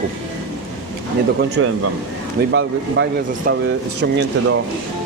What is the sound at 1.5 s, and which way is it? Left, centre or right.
Speech, right.